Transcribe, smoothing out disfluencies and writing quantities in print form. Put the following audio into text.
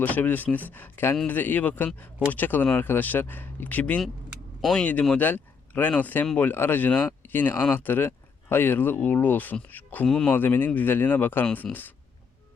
Ulaşabilirsiniz. Kendinize iyi bakın. Hoşça kalın arkadaşlar. 2017 model Renault Symbol aracına yeni anahtarı hayırlı uğurlu olsun. Şu kumlu malzemenin güzelliğine bakar mısınız?